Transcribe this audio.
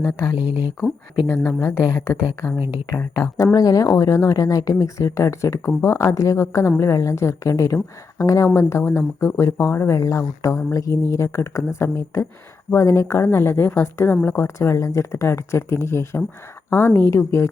ഒന്ന് തലയിലേക്കും പിന്നെ ഒന്ന് നമ്മളെ ദേഹത്ത് തേക്കാൻ വേണ്ടിയിട്ടാണ് കേട്ടോ. നമ്മളിങ്ങനെ ഓരോന്നോരോന്നായിട്ട് മിക്സിയിലിട്ട് അടിച്ചെടുക്കുമ്പോൾ അതിലേക്കൊക്കെ നമ്മൾ വെള്ളം ചേർക്കേണ്ടി വരും. അങ്ങനെ ആകുമ്പോൾ എന്താവും, നമുക്ക് ഒരുപാട് വെള്ളമാവും കേട്ടോ നമ്മൾ ഈ നീരൊക്കെ എടുക്കുന്ന സമയത്ത്. അപ്പോൾ അതിനേക്കാളും നല്ലത് ഫസ്റ്റ് നമ്മൾ കുറച്ച് വെള്ളം ചേർത്തിട്ട് അടിച്ചെടുത്തതിന് ശേഷം ആ നീര് ഉപയോഗിച്ച്.